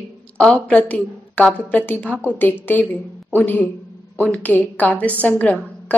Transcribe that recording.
अप्रतिम काव्य प्रतिभा को देखते हुए उन्हें उनके काव्य संग्रह।